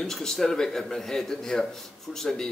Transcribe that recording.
Ønsker stadigvæk, at man havde den her fuldstændig.